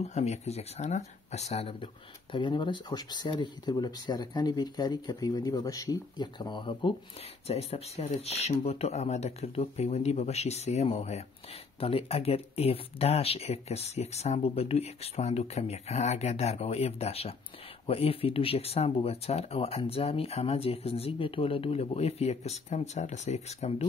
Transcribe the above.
هەم x یەکسانە بە سالب دوو. قوتابیانی بەڕێز، ئەوش پرسیارێکی تر بوو لە پرسیارەکانی بیرکاری کە پەیوەندی بە بەشی یەکەمەوە هەبوو. جا ئێستا پرسیارێکیشم بۆ تۆ ئامادە کردووە پەیوەندی بە بەشی سێیەمەوە هەیە. دەڵێ ئەگەر f dash x یەکسان بوو بە دوو x توان دوو کەم یەک، ها ئاگادار بەوە f dash ە، و f دووش یەکسان بوو بە چار، ئەوە ئەنجامی ئامانجی x نزیک بێتەوە لە دوو لە بۆ f x کەم چار لەسەر x کەم دوو.